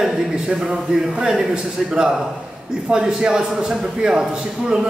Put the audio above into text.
Prendimi, sembrano dire, prendimi se sei bravo. I fogli si alzano sempre più alto, si cullano.